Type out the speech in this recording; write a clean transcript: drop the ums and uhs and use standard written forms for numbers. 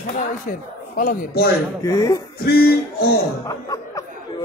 ইসের পালকের। Point 3 all.